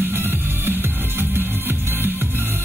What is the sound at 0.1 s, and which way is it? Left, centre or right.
Music, right.